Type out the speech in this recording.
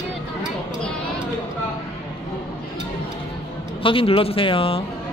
확인 눌러주세요.